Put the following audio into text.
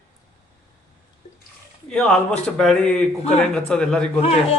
Almost ಬ್ಯಾಳಿ cooker ಹೆಂಗೆ ಹಚ್ಚೋದು ಎಲ್ಲರಿಗೂ ಗೊತ್ತೇ.